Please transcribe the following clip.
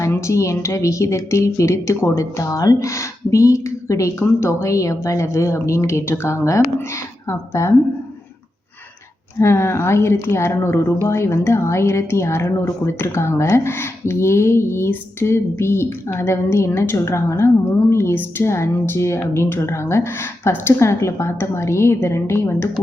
5 என்ற விகிதத்தில் பிரித்து கொடுத்தால் பிக்கு கிடைக்கும் தொகை எவ்வளவு அப்படின்னு கேட்டிருக்காங்க. அப்போ 1600 ரூபாய் வந்து 1600 கொடுத்துருக்காங்க. ஏ is to B அதை வந்து என்ன சொல்கிறாங்கன்னா 3:5 அப்படின்னு சொல்கிறாங்க. ஃபஸ்ட்டு கணக்கில் பார்த்த மாதிரியே இது ரெண்டையும் வந்து.